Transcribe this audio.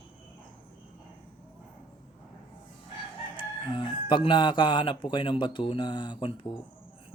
Pag nakahanap po kayo ng bato na kwan po,